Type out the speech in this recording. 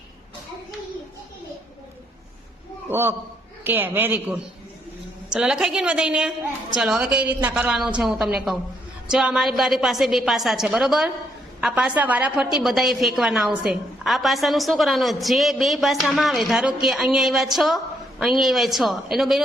Okay, very good. ચલો, લખાઈ ગયું ને બધાને? ચલો, હવે કઈ રીતના કરવાનું છે હું તમને કહું. જો, આ મારી પાસે બે પાસા છે, બરોબર? આ પાસા વારાફરતી બધાએ ફેંકવાના આવશે. આ પાસાનું શું કરવાનું? જે બે પાસામાં આવે, ધારો કે અહીંયા આવ્યા 6, અહીંયા આવ્યા 6, એનો બેનો.